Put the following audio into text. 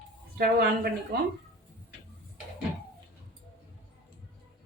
Stove on பண்ணிக்குவோம்.